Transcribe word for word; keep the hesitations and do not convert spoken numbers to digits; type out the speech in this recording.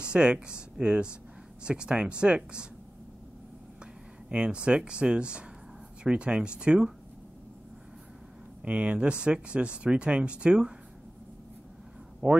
Six is six times six, and six is three times two, and this six is three times two. Or